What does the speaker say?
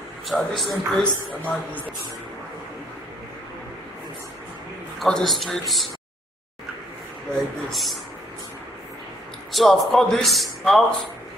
So at this same place, I mark this. Cut it straight like this. So I've cut this out.